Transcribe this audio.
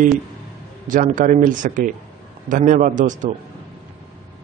जानकारी मिल सके। धन्यवाद दोस्तों।